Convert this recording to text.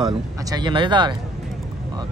लूँ। अच्छा, ये मज़ेदार है।